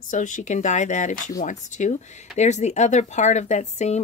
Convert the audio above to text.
So she can dye that if she wants to. There's the other part of that same